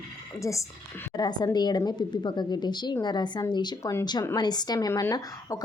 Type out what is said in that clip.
Just రసం తీయడమే, పిప్పి పక్కకి పెట్టేసి ఇంకా రసం తీసి కొంచెం మన ఇష్టం ఏమన్నా ఒక.